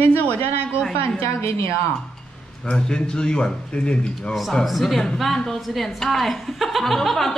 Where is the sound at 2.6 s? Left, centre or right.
Left.